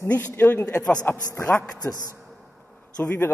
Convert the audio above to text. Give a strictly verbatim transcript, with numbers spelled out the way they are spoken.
Nicht irgendetwas Abstraktes, so wie wir